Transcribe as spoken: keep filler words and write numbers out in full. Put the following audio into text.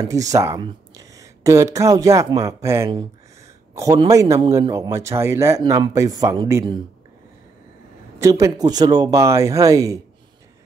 ที่สาม เกิดข้าวยากหมากแพง คนไม่นำเงินออกมาใช้และนำไปฝังดิน จึงเป็นกุศโลบายให้